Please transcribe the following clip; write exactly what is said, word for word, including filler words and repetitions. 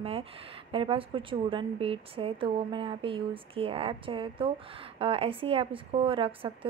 मैं मेरे पास कुछ वुडन बीड्स है तो वो मैंने यहाँ पे यूज़ किया है। आप चाहे तो ऐसे ही आप इसको रख सकते हो।